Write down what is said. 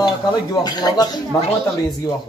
Orqali guvoh bo'ladilar. Marhamat, tabrigingizga guvoh.